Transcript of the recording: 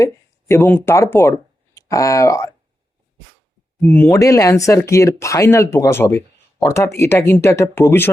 এবং তারপর model answer কি এর ফাইনাল প্রকাশ হবে। অর্থাৎ এটা কিন্তু একটা প্রভিশন।